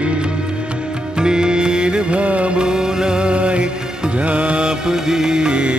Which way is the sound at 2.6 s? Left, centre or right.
Centre.